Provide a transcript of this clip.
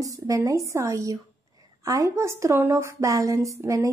When I saw you. I was thrown off balance when I.